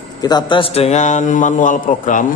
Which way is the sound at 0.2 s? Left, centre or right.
Centre.